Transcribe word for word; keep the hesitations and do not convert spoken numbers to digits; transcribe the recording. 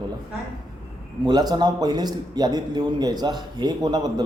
काय? मुलाचं नाव पहिलेच यादीत लिहून घ्यायचा, हे कोणाबद्दल?